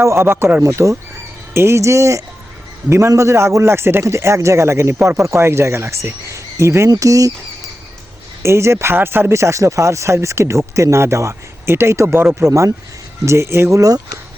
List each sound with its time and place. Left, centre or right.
0.0 s speech: right
6.9 s speech: right
8.4 s speech: right
12.4 s speech: right